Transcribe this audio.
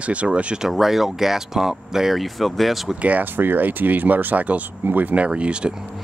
It's just a Rail gas pump there. You fill this with gas for your ATVs, motorcycles. We've never used it.